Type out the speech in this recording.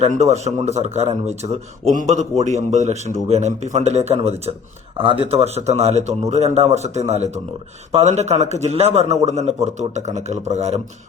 2 വർഷം കൊണ്ട് സർക്കാർ അനുവദിച്ചത് 9 കോടി 80 ലക്ഷം രൂപയാണ് MP ഫണ്ടിലേക്ക് അനുവദിച്ചത്. ആദ്യത്തെ വർഷത്തെ 490, രണ്ടാം വർഷത്തെ 490. അപ്പൊ അതിന്റെ കണക്ക് ജില്ലാ ഭരണകൂടം തന്നെ പുറത്തുവിട്ട കണക്കുകൾ പ്രകാരം